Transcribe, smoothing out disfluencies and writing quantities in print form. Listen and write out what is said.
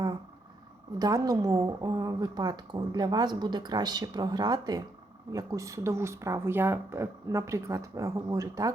В даному випадку для вас буде краще програти якусь судову справу. Я, наприклад, говорю так.